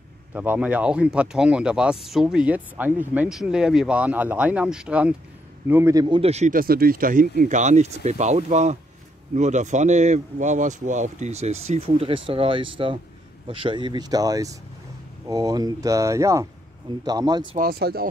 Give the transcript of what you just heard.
Da waren wir ja auch in Patong und da war es so wie jetzt eigentlich menschenleer. Wir waren allein am Strand, nur mit dem Unterschied, dass natürlich da hinten gar nichts bebaut war. Nur da vorne war was, wo auch dieses Seafood-Restaurant ist da, was schon ewig da ist. Und ja, und damals war es halt auch.